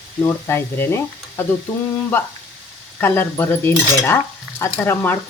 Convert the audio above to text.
ನೋಡ್ತಾ ಇದ್ರೇ ಅದು ತುಂಬ ಕಲರ್ ಬರೋದೇನು ಬೇಡ, ಆ ಥರ ಮಾಡ್ಕೊ.